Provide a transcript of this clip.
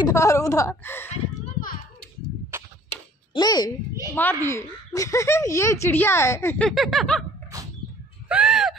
इधर उधर ले मार दिए। ये चिड़िया है।